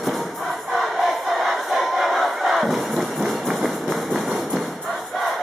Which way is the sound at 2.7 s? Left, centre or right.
Centre.